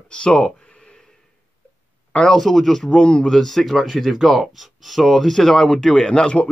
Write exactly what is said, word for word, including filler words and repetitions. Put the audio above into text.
So I also would just run with the six matches they've got. So this is how I would do it, and that's what